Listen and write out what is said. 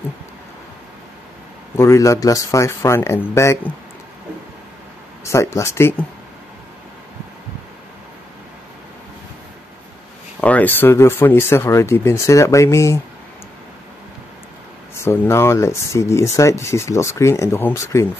Gorilla Glass 5 front and back, side plastic. Alright, so the phone itself already been set up by me. So now let's see the inside. This is the lock screen and the home screen.